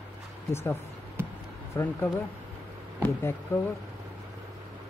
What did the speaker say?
इसका front cover, ये back cover.